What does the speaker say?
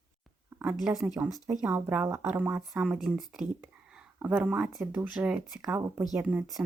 А для знайомства я обрала аромат саме Dean Street. В ароматі дуже цікаво поєднуються.